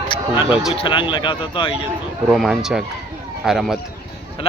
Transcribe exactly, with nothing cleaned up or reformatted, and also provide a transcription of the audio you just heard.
ખૂબ જ છલાંગ લગાવતો તો આવી જતો. રોમાંચક આ રમત.